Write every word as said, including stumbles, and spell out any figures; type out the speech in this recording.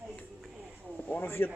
Ono.